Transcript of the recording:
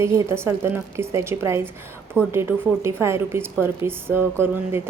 घेत असाल तर नक्कीच त्याची price 40 to 45 rupees per piece करून देतात.